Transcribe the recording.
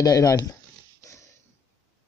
General.